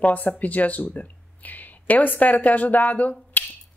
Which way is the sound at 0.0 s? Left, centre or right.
Left.